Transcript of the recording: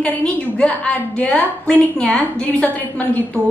Ini juga ada kliniknya, jadi bisa treatment gitu.